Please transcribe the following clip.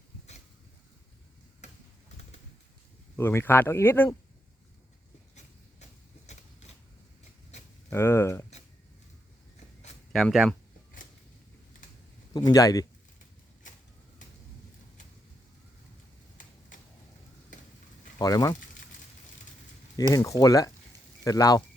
เออไม่ขาดเอาอีกนิดนึง เออ แจมแจม ลูกมันใหญ่ดิ พอแล้วมั้ง นี่เห็นโคนแล้ว เสร็จเรา